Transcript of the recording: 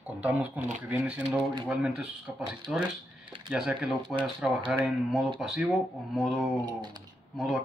Contamos con lo que viene siendo igualmente sus capacitores, ya sea que lo puedas trabajar en modo pasivo o modo.